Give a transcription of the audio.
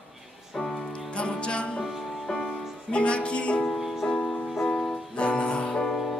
かもちゃん、みまき、なな。